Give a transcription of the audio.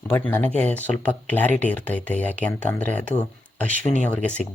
But ನನಗೆ ಸ್ವಲ್ಪ clarity ಇರ್ತೈತೆ, ಯಾಕೆ ಅಂತಂದರೆ ಅದು ಅಶ್ವಿನಿ ಅವರಿಗೆ.